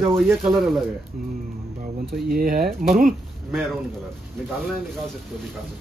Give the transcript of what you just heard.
वो ये कलर अलग है। 5200। ये है maroon, maroon colour. निकालना है निकाल सकते हो, दिखा सकते।